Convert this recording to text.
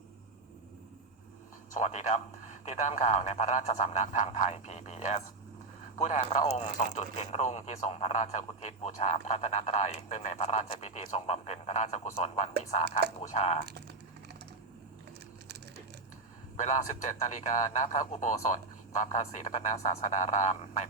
สวัสดีครับ ติดตามข่าวในพระราชสำนักทางไทย PBS ผู้แทนพระองค์ทรงจุดเทียนรุ่งที่ทรงพระราชอุทิศบูชาพระรัตนตรัยเนื่องในพระราชพิธีทรงบำเพ็ญพระราชกุศลวันวิสาขบูชา เวลา 17 นาฬิกาณพระอุโบสถวัดพระศรีรัตนศาสดารามใน